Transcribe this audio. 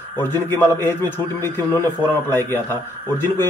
और जिनकी मतलब एज में छूट मिली थी उन्होंने फॉर्म अप्लाई किया था, और जिनको